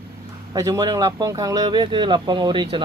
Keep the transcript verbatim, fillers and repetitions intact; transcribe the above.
ហើយជាមួយនឹងឡាប៉ុងខាងលើវាគឺឡាប៉ុង original។